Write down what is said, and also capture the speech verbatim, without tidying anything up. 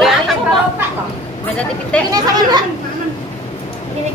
Beda pitik. Ini sama, Mbak.